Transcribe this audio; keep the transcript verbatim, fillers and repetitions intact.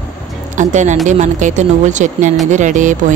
అంతేనండి, మనకైతే నువ్వుల చట్నీ అనేది రెడీ అయిపోయింది.